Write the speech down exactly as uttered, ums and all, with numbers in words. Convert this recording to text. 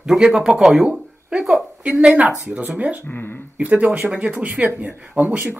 Drugiego pokoju, tylko innej nacji, rozumiesz? Mm. I wtedy on się będzie czuł świetnie. On musi